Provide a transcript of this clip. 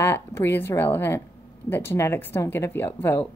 Breed is irrelevant, that genetics don't get a vote.